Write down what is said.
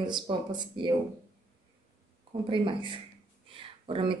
Dos pampas que eu comprei mais. Ornamento.